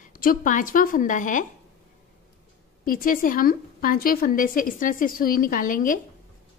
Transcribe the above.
जो पांचवा फंदा है, पीछे से हम पांचवें फंदे से इस तरह से सुई निकालेंगे।